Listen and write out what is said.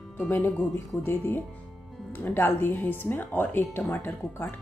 तो मैंने गोभी को दे दिए, डाल दिए हैं इसमें, और एक टमाटर को काट।